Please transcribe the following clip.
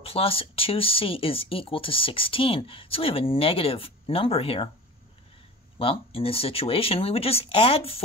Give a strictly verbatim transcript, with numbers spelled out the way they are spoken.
Plus two c is equal to sixteen. So we have a negative number here. Well, in this situation, we would just add